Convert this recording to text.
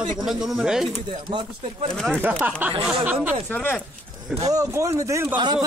Ben de onu merak ediyorum. Marcus Berg var ya. Gönder. Servet. O gol mü değil mi? Bak.